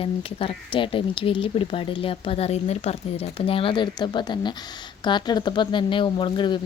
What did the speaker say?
എനിക്ക് കറക്റ്റായിട്ട് എനിക്ക് വലിയ പിടിപാടില്ല. അപ്പോൾ അതറിയുന്നവർ പറഞ്ഞു തരാം. അപ്പോൾ ഞങ്ങളത് എടുത്തപ്പോൾ തന്നെ, കാർട്ടെടുത്തപ്പോൾ തന്നെ ഉമ്മോളും.